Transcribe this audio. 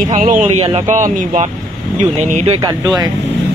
มีทั้งโรงเรียนแล้วก็มีวัดอยู่ในนี้ด้วยกันด้วย